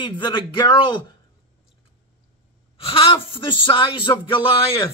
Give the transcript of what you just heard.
That a girl half the size of Goliath.